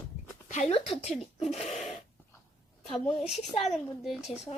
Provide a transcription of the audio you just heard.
발로 터트리. 밥 먹는 식사하는 분들 죄송.